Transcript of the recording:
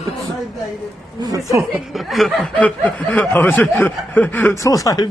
아버지, 소사임.